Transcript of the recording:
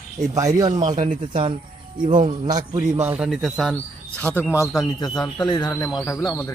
এই বাইরিয়ন মালটা নিতে চান এবং নাগপুরি মালটা নিতে চান, ছাতক মালটা নিতে চান, তাহলে এই ধরনের মালটাগুলো আমাদের।